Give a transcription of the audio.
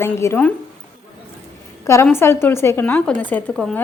வதங்கிரும். கரம் மசாலா தூள் சேர்க்கணுன்னா கொஞ்சம் சேர்த்துக்கோங்க.